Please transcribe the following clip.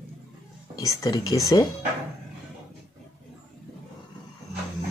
इस तरीके से।